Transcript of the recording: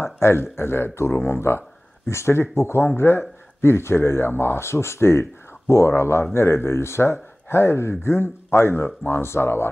el ele durumunda. Üstelik bu kongre bir kereye mahsus değil. Bu aralar neredeyse her gün aynı manzara var.